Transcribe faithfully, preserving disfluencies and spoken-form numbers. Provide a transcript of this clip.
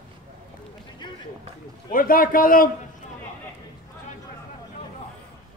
Well done, Callum.